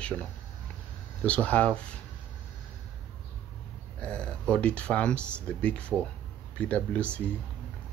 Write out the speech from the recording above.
You also have audit firms, the big four, PwC,